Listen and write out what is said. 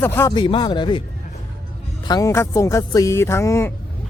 สภาพดีมากเลยนะพี่ ทั้งคัดทรงคัดซีทั้ง